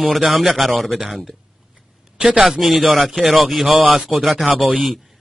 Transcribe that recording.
مورد حمله قرار بدهند. چه تضمینی دارد که عراقی ها از قدرت هوایی؟